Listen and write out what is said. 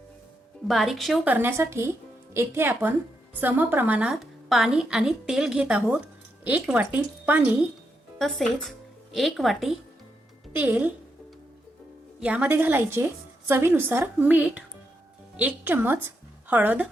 बारीक शेव करण्यासाठी येथे आपण समप्रमाणात पाणी आणि तेल घेत आहोत. 1 वाटी पाणी तसेच 1 वाटी तेल यामध्ये घालायचे. चवीनुसार मीठ, 1 चम्मच हळद.